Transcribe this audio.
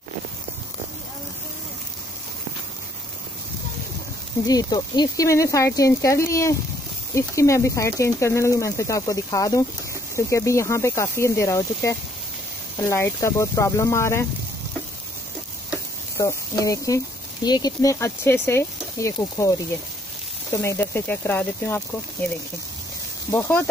जी तो इसकी मैंने साइड चेंज कर ली है, इसकी मैं अभी साइड चेंज करने लगी, मैंने सोचा आपको दिखा दूं क्योंकि अभी यहाँ पे काफ़ी अंधेरा हो चुका है, लाइट का बहुत प्रॉब्लम आ रहा है। तो ये देखें ये कितने अच्छे से ये कुक हो रही है। तो मैं इधर से चेक करा देती हूँ आपको। ये देखें बहुत।